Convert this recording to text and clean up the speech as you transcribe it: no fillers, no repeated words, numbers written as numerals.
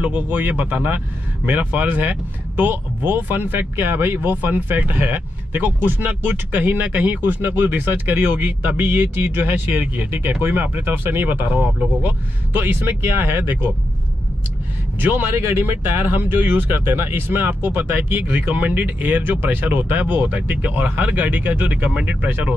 लोगों को ये बताना मेरा फर्ज है। तो वो फन फैक्ट क्या है भाई, वो फन फैक्ट है, देखो कुछ ना कुछ कहीं ना कहीं कुछ ना कुछ रिसर्च करी होगी तभी ये चीज जो है शेयर की है, ठीक है। कोई मैं अपनी तरफ से नहीं बता रहा हूँ आप लोगों को। तो इसमें क्या है, देखो जो हमारी गाड़ी में टायर हम जो यूज करते हैं ना, इसमें आपको पता है कि एक रिकमेंडेड एयर जो प्रेशर होता है वो होता है, ठीक है। और हर गाड़ी का जो रिकमेंडेड प्रेशर होता